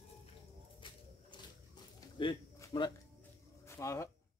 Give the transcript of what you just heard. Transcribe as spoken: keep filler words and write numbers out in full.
നമ്മുടെ സ്വാഹ.